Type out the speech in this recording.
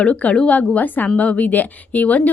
ಕಳುವಾಗುವ ಸಂಭವವಿದೆ. ಈ ಒಂದು.